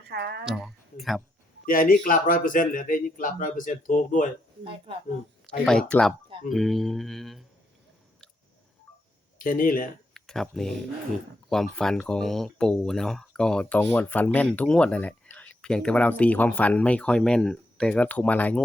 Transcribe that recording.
คะ อ๋อ ครับ แต่อันนี้กลับ 100% เลย อันนี้กลับ 100% ถูกด้วย ไปกลับ ไปกลับ แค่นี้แหละ ครับ นี่คือความฝันของปู่เนาะ ก็ต่องวดฝันแม่นทุกงวดนั่นแหละ เพียงแต่ว่าเราตีความฝันไม่ค่อยแม่น แต่ก็ถูกมาหลายงวด